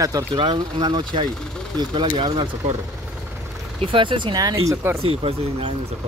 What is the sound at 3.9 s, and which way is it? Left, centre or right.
Speech, right.